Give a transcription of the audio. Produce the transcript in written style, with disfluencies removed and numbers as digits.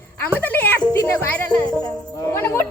আমি তাহলে একদিনে ভাইরাল হয়ে যেতাম। মানে।